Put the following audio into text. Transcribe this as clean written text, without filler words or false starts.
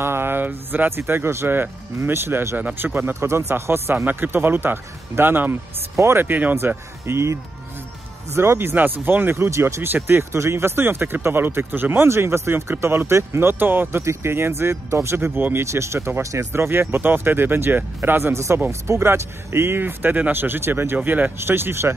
A z racji tego, że myślę, że na przykład nadchodząca hossa na kryptowalutach da nam spore pieniądze i zrobi z nas wolnych ludzi, oczywiście tych, którzy inwestują w te kryptowaluty, którzy mądrze inwestują w kryptowaluty, no to do tych pieniędzy dobrze by było mieć jeszcze to właśnie zdrowie, bo to wtedy będzie razem ze sobą współgrać i wtedy nasze życie będzie o wiele szczęśliwsze.